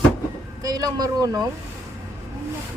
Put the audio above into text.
Kayo lang marunong?